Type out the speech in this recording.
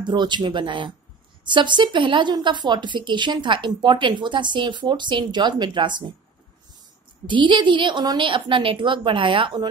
Broach में बनाया। सबसे पहला जो उनका फोर्टिफिकेशन था इंपॉर्टेंट, वो था फोर्ट सेंट जॉर्ज मद्रास में। धीरे धीरे उन्होंने अपना नेटवर्क बढ़ाया। उन्होंने।